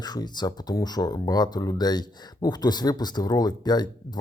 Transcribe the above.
Тому що багато людей, ну, хтось випустив ролик 5,